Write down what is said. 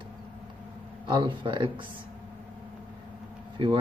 alpha x في.